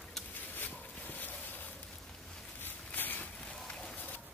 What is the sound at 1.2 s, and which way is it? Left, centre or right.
Boat, left.